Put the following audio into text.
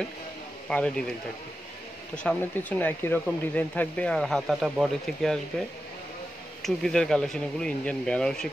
পাড়ে ডিজাইন থাকবে। তো সামনে পিছনে একই রকম ডিজাইন থাকবে, আর হাতাটা বডি থেকে আসবে। টু পিসের কালেকশন এগুলো ইন্ডিয়ান বেনারসি।